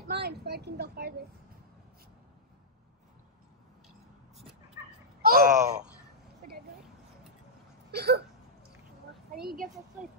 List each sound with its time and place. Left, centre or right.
0.1 s speech: right
5.2 s speech: right
7.9 s hiccup: right
9.4 s speech: right